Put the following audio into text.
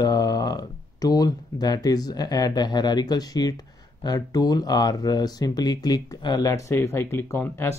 The tool that is add a hierarchical sheet tool, or simply click, let's say if I click on S.